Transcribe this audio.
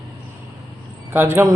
কাজকাম।